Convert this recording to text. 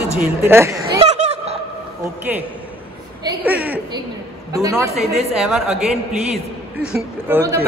झेलते नहीं। Okay. एक minute. Do not say this ever again, please. Okay.